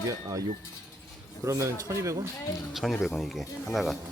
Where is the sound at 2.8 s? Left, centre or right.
Centre.